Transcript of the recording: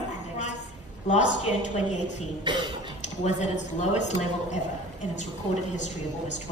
Last year in 2018 was at its lowest level ever in its recorded history of almost